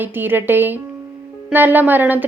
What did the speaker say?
തീരട്ടെ. നല്ല മരണത്തിന്.